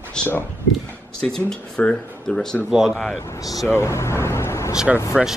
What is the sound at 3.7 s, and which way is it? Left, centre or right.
Speech, left.